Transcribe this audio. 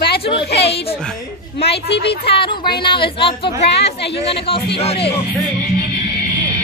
Vaginal Cage. My TV title right now is up for grabs, and you're gonna go see who it is.